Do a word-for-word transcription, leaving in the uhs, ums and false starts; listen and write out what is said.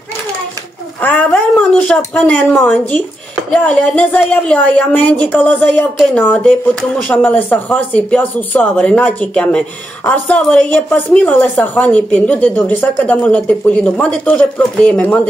А вер мануша пхенен манді, ляля не заявляє, менді кала заявки нади, тому що ми лесахаси п'ясу савари, натіками. А в савари є пасміла лесахані пін. Люди добрі, сакада можна типу ліну. Манди теж проблеми, манди.